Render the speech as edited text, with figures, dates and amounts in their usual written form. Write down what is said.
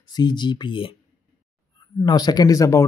CGPA. Now second is about